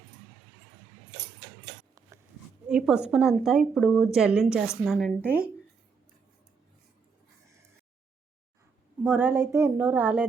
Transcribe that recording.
ఈ పసుపునంతా ఇప్పుడు జల్లించేస్తున్నానండి. మొరాలైతే ఎన్నో రాలేదు.